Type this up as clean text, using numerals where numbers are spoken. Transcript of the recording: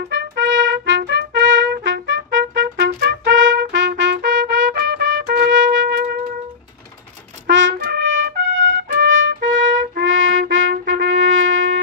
(no speech)